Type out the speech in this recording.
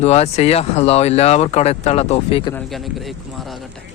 ദുആ ചെയ്യുക. അള്ളാഹു എല്ലാവർക്കും അവിടെ എത്താനുള്ള തൗഫീക്ക് നൽകി അനുഗ്രഹിക്കുമാറാകട്ടെ.